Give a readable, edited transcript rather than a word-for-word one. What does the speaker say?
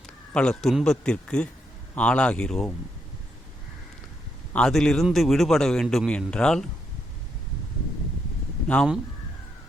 பல துன்பத்திற்கு ஆளாகிறோம். அதிலிருந்து விடுபட வேண்டும் என்றால் நாம்.